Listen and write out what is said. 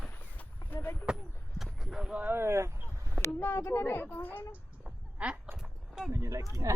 Kena baju. Tunai kena dek kau ni. Ha? Hanya lagi.